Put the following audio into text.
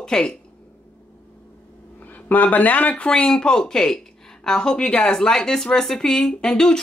Cake. My banana cream poke cake. I hope you guys like this recipe and do.